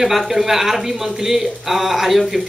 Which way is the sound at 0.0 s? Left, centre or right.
Centre.